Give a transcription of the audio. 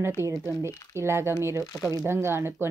తీరుతుంది. ఇలాగ మీరు ఒక విధంగా అనుకొని.